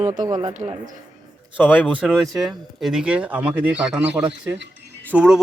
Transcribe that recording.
মতো গলাটা লাগছে। সবাই বসে রয়েছে, এদিকে আমাকে দিয়ে কাটানো করাচ্ছে। শুভ্র।